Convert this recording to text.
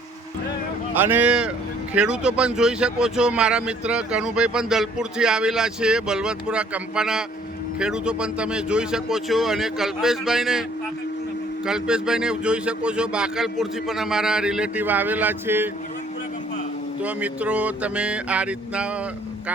અને ખેડૂતો પણ જોઈ શકો છો. મારા મિત્ર કનુભાઈ પણ દલપુરથી આવેલા છે. બલવંતપુરા કંપાના ખેડૂતો પણ તમે જોઈ શકો છો અને કલ્પેશભાઈને જોઈ શકો છો. બાકલપુરથી પણ અમારા રિલેટિવ આવેલા છે. તો મિત્રો, તમે આ રીતના.